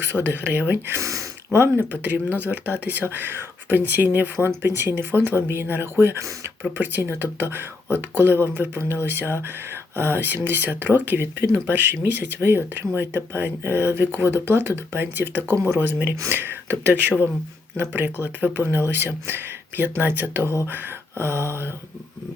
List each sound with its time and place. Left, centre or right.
0.0 s speech: right
0.9 s speech: right
1.9 s speech: right
20.7 s a sound: right